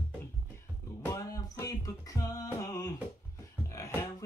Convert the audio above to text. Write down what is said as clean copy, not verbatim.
What have we become? Have